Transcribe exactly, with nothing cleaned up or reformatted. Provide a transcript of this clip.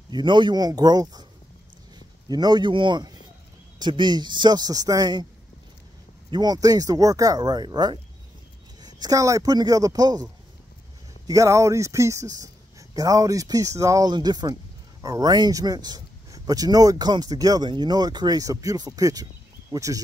You know you want growth. You know you want to be self-sustained. You want things to work out right, right? It's kinda like putting together a puzzle. You got all these pieces, got all these pieces all in different arrangements, but you know it comes together and you know it creates a beautiful picture, which is